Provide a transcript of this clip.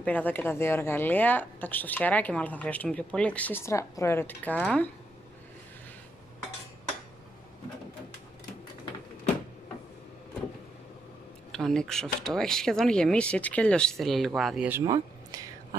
Πήρα εδώ και τα δύο εργαλεία. Εντάξει, το φτιαράκι μάλλον θα χρειαστούμε πιο πολύ, ξύστρα προαιρετικά. Το ανοίξω αυτό. Έχει σχεδόν γεμίσει, έτσι κι αλλιώς θέλει λίγο άδειασμα.